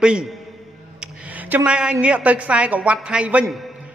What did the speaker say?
2។ ចំណែកឯងាកទៅខ្សែក្រវ៉ាត់ថៃវិញ។